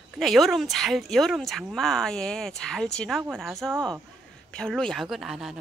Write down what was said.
그냥 여름 장마에 잘 지나고 나서 별로 약은 안 하는.